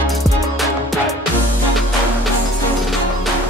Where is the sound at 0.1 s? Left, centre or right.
Centre.